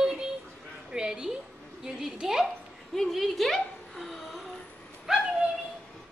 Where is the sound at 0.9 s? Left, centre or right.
Centre.